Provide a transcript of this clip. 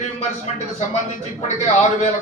Reimbursement కి సంబంధించి ఇప్పటికే 6,000.